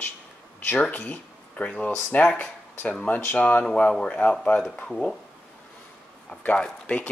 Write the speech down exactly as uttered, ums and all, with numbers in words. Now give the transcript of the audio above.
Jerky, great little snack to munch on while we're out by the pool. I've got bacon.